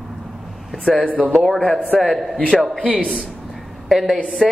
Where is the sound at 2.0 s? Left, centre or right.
Centre.